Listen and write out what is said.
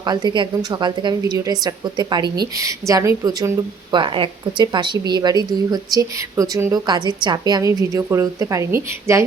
সকাল থেকে, একদম সকাল থেকে আমি ভিডিওটা স্টার্ট করতে পারিনি। জানোই প্রচণ্ড, এক হচ্ছে পাশে বিয়ে বাড়ি, দুই হচ্ছে প্রচণ্ড কাজের চাপে আমি ভিডিও করে উঠতে পারিনি। যাই।